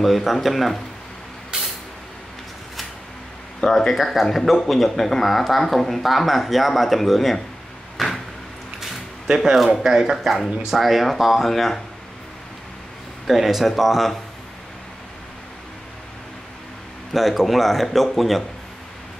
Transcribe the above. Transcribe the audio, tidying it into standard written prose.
18.5. Rồi cây cắt cành thép đúc của Nhật này có mã 8008 ha, giá 350 ngàn. Tiếp theo là một cây cắt cành nhưng size nó to hơn nha. Cây này size to hơn. Đây cũng là thép đúc của Nhật.